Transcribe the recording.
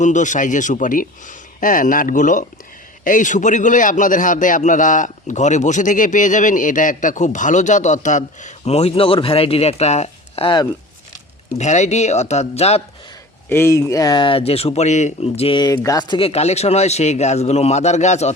সুন্দর সাইজের সুপারি, হ্যাঁ, নাটগুলো। এই সুপারিগুলোই আপনাদের হাতে আপনারা ঘরে বসে থেকে পেয়ে যাবেন। এটা একটা খুব ভালো জাত, অর্থাৎ মোহিতনগর ভ্যারাইটির একটা ভ্যারাইটি অর্থাৎ জাত। এই যে সুপারি যে গাছ থেকে কালেকশন হয় সেই গাছগুলো মাদার গাছ।